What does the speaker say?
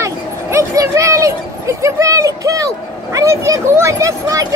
It's really cool. And if you go on this ride,